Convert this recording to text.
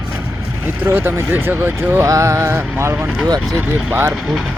મિત્રો, તમે જોઈ શકો છો, આ માલવણ જુવાર છે જે 12 ફૂટ.